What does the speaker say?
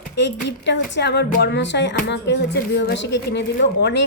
এই গিফটটা হচ্ছে আমার বরমশাই আমাকে হচ্ছে বিবাহবার্ষিকী কিনে দিল। অনেক।